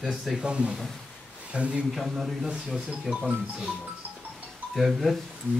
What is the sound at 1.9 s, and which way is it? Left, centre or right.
A man's voice, centre.